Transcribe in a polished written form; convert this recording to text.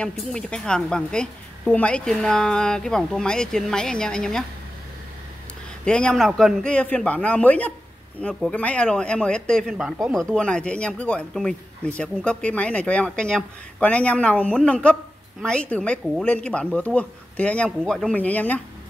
Em chứng minh cho khách hàng bằng cái tua máy trên cái vòng tua máy trên máy anh em nhé. Thì anh em nào cần cái phiên bản mới nhất của cái máy MST phiên bản có mở tua này thì anh em cứ gọi cho mình sẽ cung cấp cái máy này cho em các anh em. Còn anh em nào muốn nâng cấp máy từ máy cũ lên cái bản mở tua thì anh em cũng gọi cho mình anh em nhé.